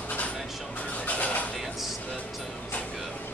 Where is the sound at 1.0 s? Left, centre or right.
Left.